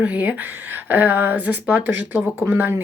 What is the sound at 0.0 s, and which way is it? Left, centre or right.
Speech, right.